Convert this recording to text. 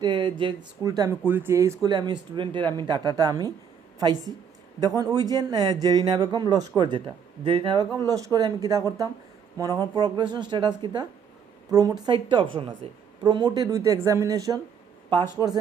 যে স্কুলটা আমি খুলছি, এই স্কুলে আমি স্টুডেন্টের আমি ডাটাটা আমি পাইছি। দেখুন, ওই যে জেরিনা বেগম লস্কর, যেটা জেরিনা বেগম লস্করে আমি কিতা করতাম, মনে করেন প্রোগ্রেশন স্ট্যাটাস কিতা, প্রমোট, সাইটটা অপশন আছে, promoted with examination, pass করছে।